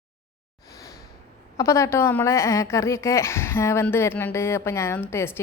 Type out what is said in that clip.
അപ്പോൾ അതാട്ടോ നമ്മളെ കറിയൊക്കെ വെന്ത് വരുന്നുണ്ട്. അപ്പോൾ ഞാനൊന്ന് ടേസ്റ്റ്.